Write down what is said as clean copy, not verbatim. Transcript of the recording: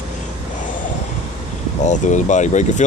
All through his body. But you can feel